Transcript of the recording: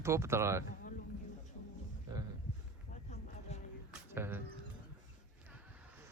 ทูบตลอด อ๋อลงยูทูบ เออ ว่าทำอะไร ใช่